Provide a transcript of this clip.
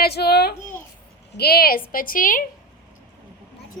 છો? ગેસ. પછી?